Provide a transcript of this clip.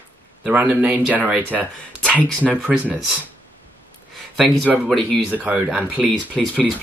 The random name generator takes no prisoners. Thank you to everybody who used the code, and please, please, please,